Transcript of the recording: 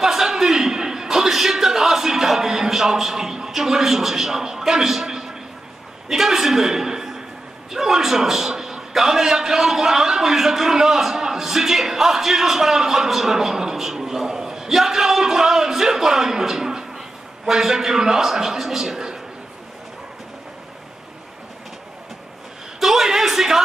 پسندی کھۄتہٕ شدت حاصل کیٛاہ گٔے ییٚمہِ ہیٚچھناونہٕ سۭتی؟ یہِ چھُ مولوی صٲبَس ہیٚچھناوان۔ کٔمِس؟ یہِ کٔمِس ذِمہٕ دٲری؟ یہِ چھُنہ مولوی صٲبَس۔ کان یقرأ القرآن ویذکر الناس۔ زٕ چیٖز، اکھ چیٖز اوس پران خطبس اندر محمد رسول اللہ۔ یقرأ القرآن، صرف قرآن مجید۔ ویذکر الناس، اَمہِ سۭتۍ ٲسۍ نصیحت کران۔ تو یہ سکھا۔